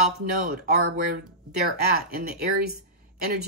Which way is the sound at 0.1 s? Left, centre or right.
Right.